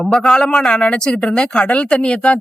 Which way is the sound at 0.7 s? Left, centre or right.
Left.